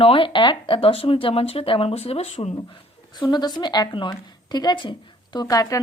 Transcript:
9 1, আর দশমিক যেমন ছিল তেমন বসে যাবে 0, 0.19, ঠিক আছে? তো কারেক্ট।